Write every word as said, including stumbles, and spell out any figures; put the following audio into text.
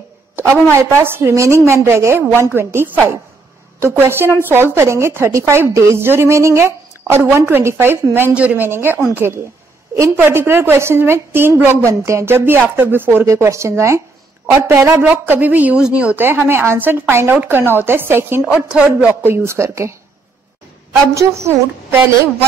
तो अब हमारे पास रिमेनिंग मैन रह गए एक सौ पच्चीस। तो क्वेश्चन हम सॉल्व करेंगे पैंतीस डेज जो रिमेनिंग है और एक सौ पच्चीस मैन जो रिमेनिंग है उनके लिए। इन पर्टिकुलर क्वेश्चन में तीन ब्लॉक बनते हैं जब भी आफ्टर बिफोर के क्वेश्चन आए, और पहला ब्लॉक कभी भी यूज नहीं होता है, हमें answer find out करना होता है सेकंड और थर्ड ब्लॉक को यूज करके। अब जो फूड पहले।